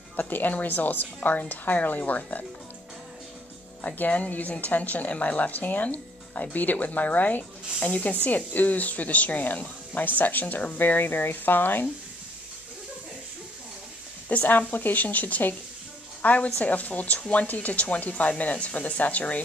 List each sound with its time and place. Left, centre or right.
0.1 s a woman's voice: left
3.8 s a woman's voice: left
14.3 s a woman's voice: left